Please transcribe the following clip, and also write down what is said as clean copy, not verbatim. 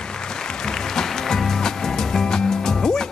Oui.